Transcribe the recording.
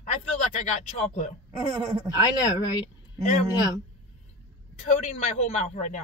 I feel like I got chocolate. I know, right? And Yeah. Coating my whole mouth right now.